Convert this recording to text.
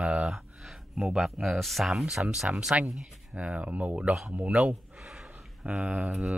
Màu bạc xám xám xám xanh, màu đỏ, màu nâu.